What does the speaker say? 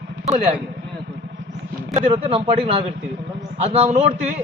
ಮಾಮೂಲಿ ಆಗಿದೆ ಇರುತ್ತೆ, ನಮ್ಮ ಪಾಡಿಗೆ ನಾವಿರ್ತೀವಿ, ಅದು ನಾವು ನೋಡ್ತೀವಿ.